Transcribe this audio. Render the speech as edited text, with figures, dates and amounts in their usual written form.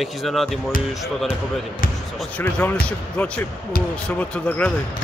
Ih iznenadimo i što da ne pobedimo. Hoće li Đonisi doći u subotu da gledaju?